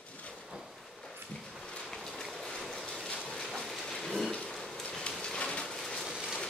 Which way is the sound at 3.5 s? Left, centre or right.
Centre.